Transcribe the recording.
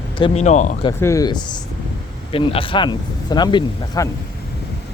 เทอร์มินอลก็คือ เป็นอาคารสนามบินอาคาร